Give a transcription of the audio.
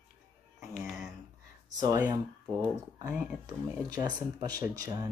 Ayan. So, ayan po. Ay, ito, may adjustan pa siya dyan.